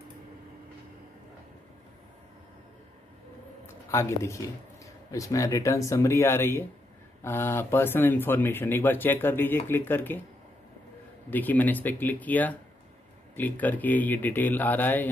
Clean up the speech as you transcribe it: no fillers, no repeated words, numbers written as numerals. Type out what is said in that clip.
आगे देखिए इसमें रिटर्न समरी आ रही है, पर्सनल इन्फॉर्मेशन एक बार चेक कर लीजिए क्लिक करके। देखिए मैंने इस पर क्लिक किया, क्लिक करके ये डिटेल आ रहा है।